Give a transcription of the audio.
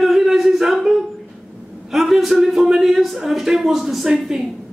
Realize he's humble. Rav Nelson lived for many years, Rav Stein was the same thing.